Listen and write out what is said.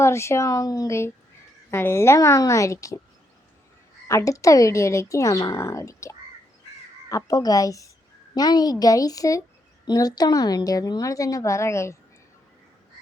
വർഷമാണെങ്കിൽ നല്ല മാങ്ങ ആയിരിക്കും. അടുത്ത വീഡിയോയിലേക്ക് ഞാൻ മാങ്ങ കടിക്കാം. അപ്പോൾ ഗൈസ്, ഞാൻ ഈ ഗൈസ് നിർത്തണോ വേണ്ടിയോ? നിങ്ങൾ തന്നെ പറ ഗൈസ്.